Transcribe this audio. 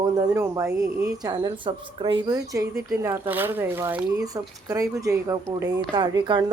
പോകുന്നതിന് മുമ്പായി ഈ ചാനൽ സബ്സ്ക്രൈബ് ചെയ്തിട്ടില്ലാത്തവർ ദയവായി സബ്സ്ക്രൈബ് ചെയ്യുക. കൂടെ താഴെ കാണുന്ന